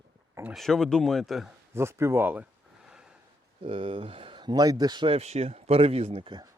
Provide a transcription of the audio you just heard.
Що ви думаєте, заспівали? Найдешевші перевізники.